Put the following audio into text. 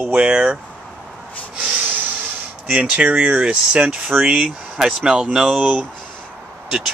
Wear. The interior is scent free. I smell no detergent.